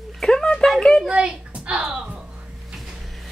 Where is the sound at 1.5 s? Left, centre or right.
Right.